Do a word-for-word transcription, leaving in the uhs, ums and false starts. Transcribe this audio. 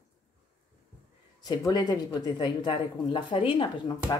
Se volete vi potete aiutare con la farina per non far